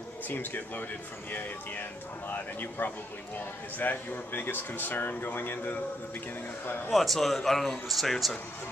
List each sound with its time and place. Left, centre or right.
0.3 s speech: left
6.9 s speech: centre